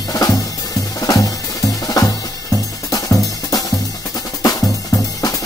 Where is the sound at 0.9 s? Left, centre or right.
Left.